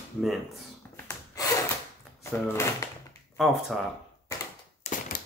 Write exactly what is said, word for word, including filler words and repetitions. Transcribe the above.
Mints. So, off top.